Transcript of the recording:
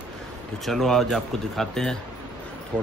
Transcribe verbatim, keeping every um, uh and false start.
तो चलो आज आपको दिखाते हैं। थोड़ा।